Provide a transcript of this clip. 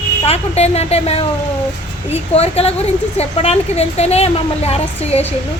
కాకుంటే ఏంటంటే మేము ఈ కోరికల గురించి చెప్పడానికి వెళ్తేనే మమ్మల్ని అరెస్ట్ చేసిండ్రు.